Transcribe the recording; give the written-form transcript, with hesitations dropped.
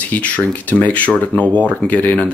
Heat shrink to make sure that no water can get in and